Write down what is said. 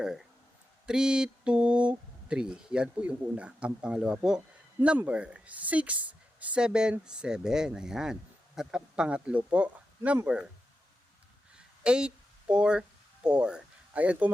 323. Yan po yung una. Ang pangalawa po, number 677. Ayan. At ang pangatlo po, number 844. Ayan po.